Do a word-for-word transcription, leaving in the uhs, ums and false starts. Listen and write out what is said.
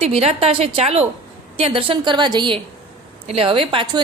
બિરાજતા હશે, ચાલો ત્યાં દર્શન કરવા જઈએ. એટલે હવે પાછું.